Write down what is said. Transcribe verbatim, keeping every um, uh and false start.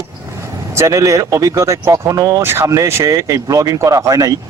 চ্যানেলের অভিজ্ঞতায় কখনো সামনে এসে এই ব্লগিং করা হয় নাই।